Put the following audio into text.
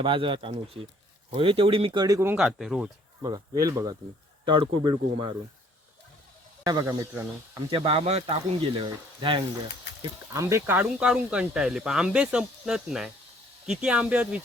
बाजूला कानूची होय तेवढी मी कढी करून खाते रोज. बघा वेल बघा तुम्ही, तडको बिडको मारून. काय बघा मित्रांनो, आमच्या बाबा टाकून गेले होय धायंग. ते आंबे काढून काढून कंटाळले, पण आंबे संपत नाही. किती आंबे आहेत?